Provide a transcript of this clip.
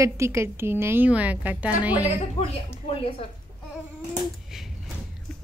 कट्टी कट्टी नहीं हुआ है, कटा नहीं है। फोड़ लिया सर।